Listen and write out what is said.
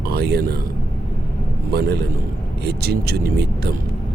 ఆయన మనలను హెచ్చించు నిమిత్తం.